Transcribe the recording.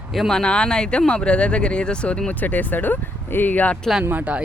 ఇక మా నాన్న అయితే మా బ్రదర్ దగ్గర ఏదో సోది ముచ్చటేస్తాడు, ఇక అట్లా అనమాట.